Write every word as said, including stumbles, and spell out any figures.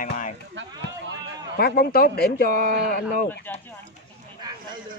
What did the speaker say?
Ngoài. Phát bóng tốt, điểm cho anh Nô.